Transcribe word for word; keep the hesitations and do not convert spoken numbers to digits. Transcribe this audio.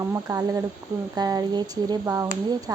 అమ్మ కాళ్ళు కడుక్కు కడిగే చీరే బాగుంది.